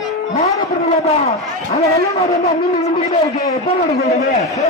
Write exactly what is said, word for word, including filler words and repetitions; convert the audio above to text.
மாடு பிடிக்கலப்பா. அந்த வெள்ளை மாடு வந்து அங்கிருந்து நின்றுக்கிட்டே இருக்கு. எப்ப மாடு சொல்றது?